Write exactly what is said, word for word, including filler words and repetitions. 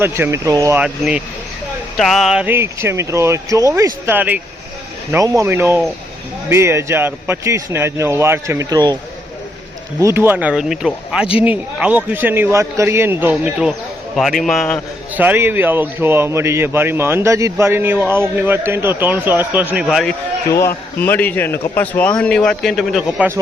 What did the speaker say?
છે મિત્રો, આજની તારીખ છે મિત્રો ચોવીસ તારીખ, નવમો મહિનો બે હજાર પચીસને આજનો વાર છે મિત્રો બુધવારના રોજ. મિત્રો, આજની આવક વિશેની વાત કરીએ ને તો મિત્રો, ભારીમાં સારી એવી આવક જોવા મળી છે. ભારીમાં અંદાજિત ભારીની આવકની વાત કરીએ તો ત્રણસો આસપાસની ભારી જોવા મળી છે. અને કપાસ વાહનની વાત કરીએ તો મિત્રો, કપાસ.